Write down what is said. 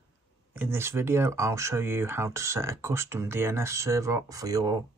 In this video, I'll show you how to set a custom DNS server for your